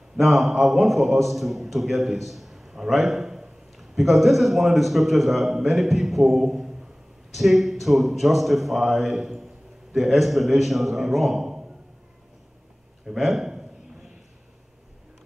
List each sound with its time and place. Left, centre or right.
0.2 s a man's voice: centre
13.0 s a man's voice: centre